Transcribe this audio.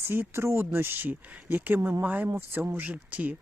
Всі труднощі, які ми маємо в цьому житті.